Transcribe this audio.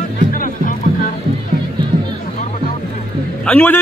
Anyuɔc.